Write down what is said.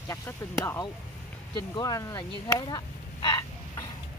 Chặt có từng độ. Trình của anh là như thế đó.